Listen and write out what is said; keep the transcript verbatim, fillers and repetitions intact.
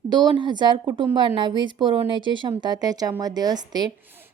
दोन हजार कुटुंबांना वीज पुरवण्याची क्षमता त्याच्यामध्ये असते.